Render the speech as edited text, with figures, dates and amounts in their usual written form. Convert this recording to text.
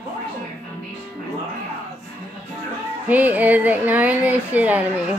He is ignoring the shit out of me.